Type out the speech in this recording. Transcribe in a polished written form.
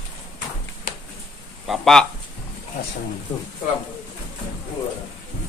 Kelapa. Asam itu.